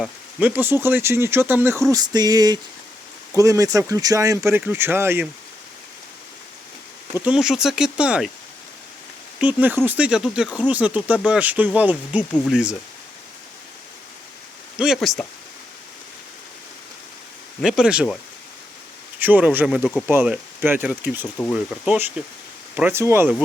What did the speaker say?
Ми послухали, чи нічого там не хрустить, коли ми це включаємо, переключаємо. Тому що це Китай. Тут не хрустить, а тут як хрустне, то в тебе аж той вал в дупу влізе. Ну, якось так. Не переживай. Вчора вже ми докопали 5 рядків сортової картошки, працювали в